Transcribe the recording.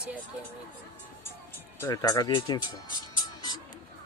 আর কি আমি এখন। টাকা দিয়ে কিনছো?